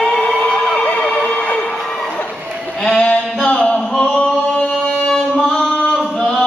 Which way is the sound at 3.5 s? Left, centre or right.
Centre.